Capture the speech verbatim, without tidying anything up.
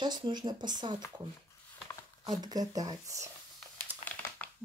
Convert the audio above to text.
Сейчас нужно посадку отгадать.